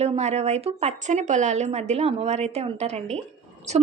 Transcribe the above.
మరోవైపు పచ్చని పొలాలు, మధ్యలో అమ్మవారు అయితే ఉంటారండి. సో.